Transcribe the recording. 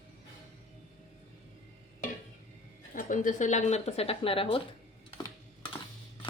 आपण जसं लागणार तसं टाकणार आहोत.